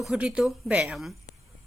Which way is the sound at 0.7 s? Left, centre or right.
Centre.